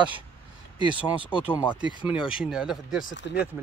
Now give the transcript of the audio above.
Essence automatique، 28000، دير 600.